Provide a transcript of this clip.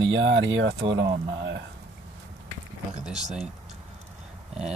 The yard here, I thought, oh no, look at this thing. And